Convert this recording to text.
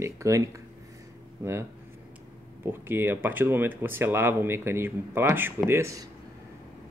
Mecânica, né? Porque a partir do momento que você lava um mecanismo plástico desse,